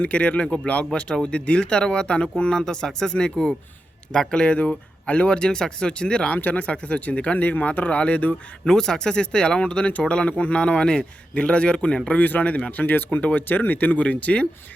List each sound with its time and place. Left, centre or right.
0.0 s speech: left
8.6 s speech: centre
12.2 s speech: left
12.8 s speech: left